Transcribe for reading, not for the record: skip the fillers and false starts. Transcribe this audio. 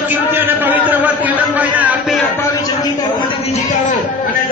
કિંમતી અને પવિત્ર મત કેતનભાઈને આપી અપાવી જંગી બહુમતીથી જીતાડો. અને.